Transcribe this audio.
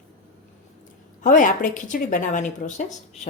હવે આપણે ખીચડી બનાવવાની પ્રોસેસ.